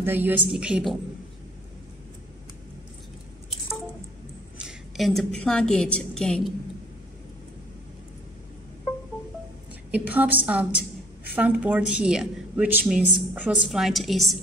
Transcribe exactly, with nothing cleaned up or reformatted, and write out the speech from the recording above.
The U S B cable and plug it again. It pops out front board here, which means CrossFlight is